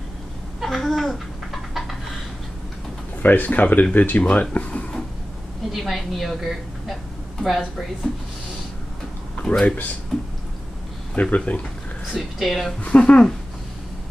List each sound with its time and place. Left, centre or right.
0.6 s babbling: centre
1.7 s a sound: centre
3.2 s speech: left
5.7 s a woman's voice: centre
9.4 s speech: centre
11.1 s speech: left
12.1 s speech: centre
12.8 s speech: left